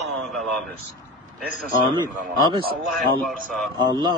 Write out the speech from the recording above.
Hamı bəla versin. Heç nə Amin. söyləmirəm. Abi Allah varsa. Allah.